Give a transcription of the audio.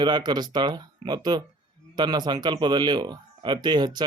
ನಿರಾಕರಿಸ್ತಾಳೆ ಮತ್ತು ತನ್ನ ಸಂಕಲ್ಪದಲ್ಲಿ ಅತಿ ಹೆಚ್ಚಾಗಿ.